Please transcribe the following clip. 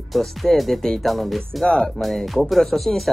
として出ていたのですが、まあね、GoPro 初心者。